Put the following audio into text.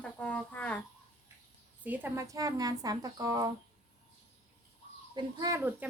ตะกอค่ะ สีธรรมชาติงานสามตะกอ เป็นผ้าหลุดจ